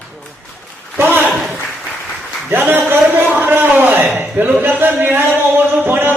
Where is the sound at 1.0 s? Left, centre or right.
Right.